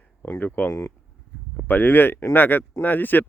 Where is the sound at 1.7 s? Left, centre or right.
Left.